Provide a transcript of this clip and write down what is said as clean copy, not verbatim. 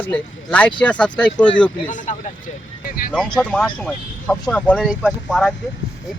Like, share, subscribe করে দিও please. Long shot মারার সময় সবসময় বলের এই পাশে পা রাখবে, এই।